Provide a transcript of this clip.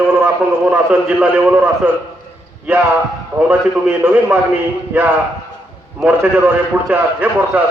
लेवलवर अपंग भवन असेल, जिल्हा लेवलवर असेल, या भवनाची तुम्ही नवीन मागणी या मोर्चाच्या द्वारे पुढच्या जे मोर्चा.